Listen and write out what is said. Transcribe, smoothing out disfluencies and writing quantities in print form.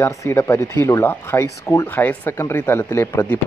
പരിധിയിലുള്ള high school, higher secondary തലത്തിലെ പ്രതിഭ.